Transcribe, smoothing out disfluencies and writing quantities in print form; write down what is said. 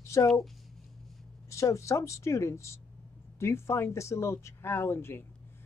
So some students do find this a little challenging.